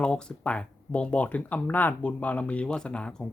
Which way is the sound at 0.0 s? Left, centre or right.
Centre.